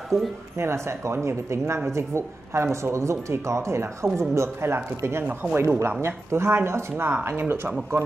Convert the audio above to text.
Cũ nên là sẽ có nhiều cái tính năng, cái dịch vụ hay là một số ứng dụng thì có thể là không dùng được hay là cái tính năng nó không đầy đủ lắm nhé. Thứ hai nữa chính là anh em lựa chọn một con.